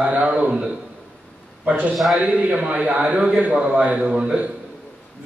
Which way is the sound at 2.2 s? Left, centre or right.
Right.